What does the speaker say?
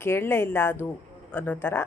ಕೇಳಲೇ ಇಲ್ಲ ಅದು ಅನ್ನೋ ಥರ.